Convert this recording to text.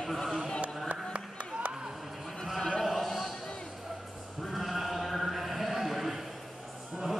First team All-American in 2020. Ty Walls, three-time All-American at heavyweight for the